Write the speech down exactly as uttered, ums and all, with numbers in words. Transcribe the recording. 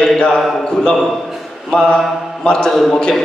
Da Kulam Ma Martel Mokem.